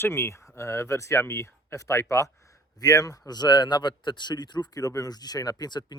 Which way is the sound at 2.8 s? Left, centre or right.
Left.